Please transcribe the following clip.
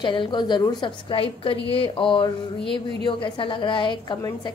Channel को ज़रूर subscribe करिए और ये वीडियो कैसा लग रहा है कमेंट।